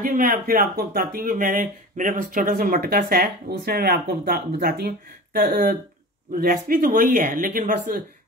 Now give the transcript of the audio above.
जी मैं फिर आपको बताती हूँ, मेरे पास छोटा सा मटका सा है, उसमें मैं आपको बताती हूँ। तो रेसिपी तो वही है, लेकिन बस।